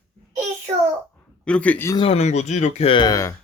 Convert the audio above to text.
이쇼. 이렇게 인사하는 거지, 이렇게.